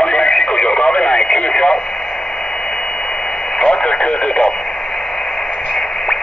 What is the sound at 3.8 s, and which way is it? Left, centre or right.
Speech, left.